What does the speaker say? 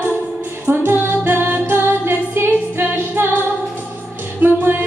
Вона така для всіх страшна. Ми.